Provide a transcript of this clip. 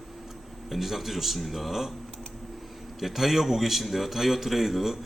엔진 상태 좋습니다. 예, 타이어 보고 계신데요. 타이어 트레이드.